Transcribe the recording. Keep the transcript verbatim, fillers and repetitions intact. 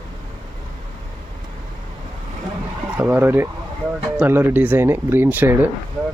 വേറൊരു നല്ലൊരു ഡിസൈന്, green shade.